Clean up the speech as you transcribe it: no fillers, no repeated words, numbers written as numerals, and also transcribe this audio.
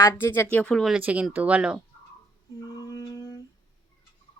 রাজ্যের জাতীয় ফুল বলেছে কিন্তু, বলো।